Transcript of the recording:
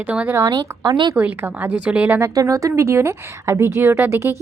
তোমাদের অনেক অনেক welcome. আজও চলে এলাম একটা নতুন ভিডিও নিয়ে। আর ভিডিওটা দেখে কি